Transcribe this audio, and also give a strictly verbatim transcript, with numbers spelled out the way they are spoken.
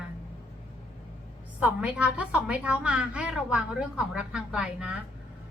สองไม้เท้าถ้าสองไม้เท้ามาให้ระวังเรื่องของรักทางไกลนะ